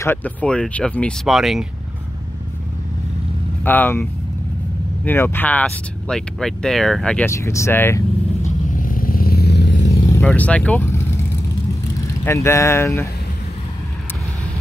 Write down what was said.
Cut the footage of me spotting, you know, past, like right there, I guess you could say, motorcycle. And then